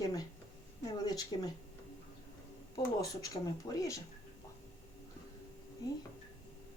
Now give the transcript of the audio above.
Такими невеличкими полосочками поріжемо. І